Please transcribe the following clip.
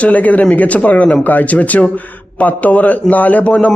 ഓസ്ട്രേലിയക്കെതിരെ മികച്ച പ്രകടനം കാഴ്ചവെച്ചു. 10 ഓവർ 4.